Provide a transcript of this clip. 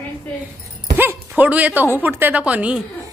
फोड़ुए तो हूँ, फुटते तो कोनी।